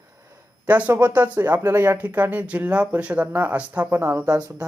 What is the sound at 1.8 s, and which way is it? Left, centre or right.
Speech, right.